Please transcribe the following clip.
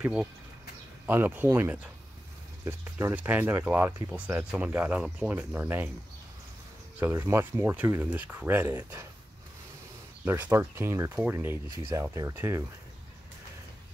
People unemployment. During this pandemic, a lot of people said someone got unemployment in their name. So there's much more to it than just credit. There's 13 reporting agencies out there too.